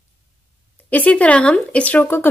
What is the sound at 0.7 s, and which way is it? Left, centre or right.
Speech, centre.